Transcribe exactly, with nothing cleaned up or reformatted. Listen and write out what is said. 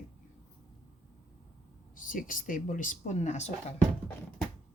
six tablespoon na asukal.